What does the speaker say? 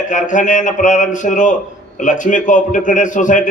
ಕಾರ್ಖಾನೆಯನ್ನು ಪ್ರಾರಂಭಿಸಿದ್ರು. Lakshmi cooperative credit society.